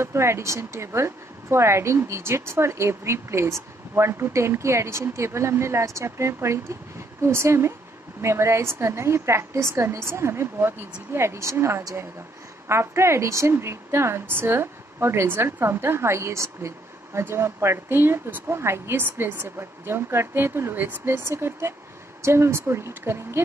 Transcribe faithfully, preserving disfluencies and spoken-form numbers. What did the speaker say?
To addition table for adding digits for every place. One to ten की addition table हमने last chapter में पढ़ी थी, तो उसे हमें मेमोराइज करना है। ये प्रैक्टिस करने से हमें बहुत इजीली एडिशन आ जाएगा। After addition read the answer और result from the highest place. और जब हम पढ़ते हैं तो उसको हाईएस्ट प्लेस से पढ़ते हैं, जब हम करते हैं तो लोएस्ट प्लेस से करते हैं, जब हम उसको रीड करेंगे।